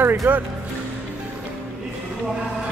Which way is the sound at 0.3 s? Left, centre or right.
Right.